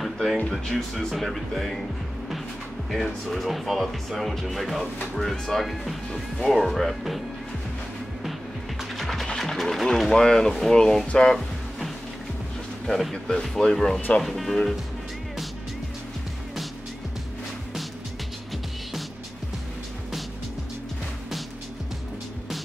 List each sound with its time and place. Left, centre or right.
0.0 s music: centre
0.5 s speech: centre
2.9 s speech: centre
8.9 s music: centre
9.4 s speech: centre
12.8 s speech: centre